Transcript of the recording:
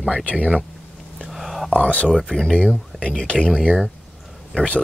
My channel. Also, if you're new and you came here, there's a